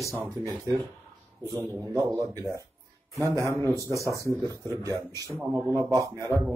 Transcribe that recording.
Sm uzunluğunda ola bilər. Mən də həmin ölçüdə saçımı qırxdırıb gəlmişdim, amma buna baxmayaraq.